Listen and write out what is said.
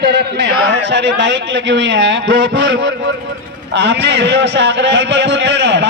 तरफ में बहुत सारी बाइक लगी हुई है। गोपुर आप सभी से आग्रह।